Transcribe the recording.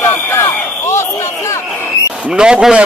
Много е.